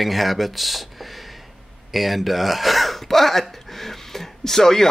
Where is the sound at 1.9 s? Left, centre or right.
Centre.